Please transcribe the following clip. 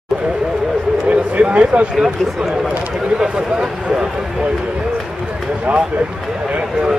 10 Meter. Ja.